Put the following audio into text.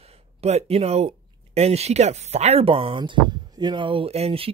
But, you know, and she got firebombed, you know, and she